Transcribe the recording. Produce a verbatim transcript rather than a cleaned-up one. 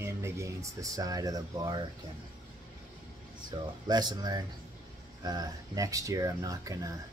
Against the side of the bark. And so, lesson learned. Uh, next year I'm not gonna.